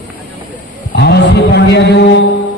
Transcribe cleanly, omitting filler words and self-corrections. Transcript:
RSP Pandya जो।